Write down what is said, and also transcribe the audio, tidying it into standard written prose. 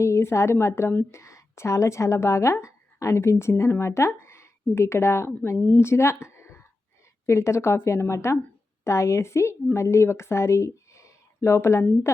ఈసారి మాత్రం చాలా చాలా బాగా అనిపించింది అనమాట. ఇంక ఇక్కడ మంచిగా ఫిల్టర్ కాఫీ అనమాట తాగేసి మళ్ళీ ఒకసారి లోపలంతా.